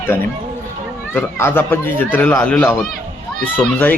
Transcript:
त्याने. तर आज आपण जी जत्रेला आलेलो आहोत ती सोमजाई.